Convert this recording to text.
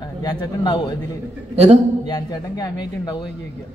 ധ്യാൻ ചേട്ടൻ ഉണ്ടാവോ ഇതില്? ഏതാ? ധ്യാൻ ചേട്ടൻ ക്യാമിയായിട്ട് ഉണ്ടാവോ എന്ന് ചോദിക്കുക.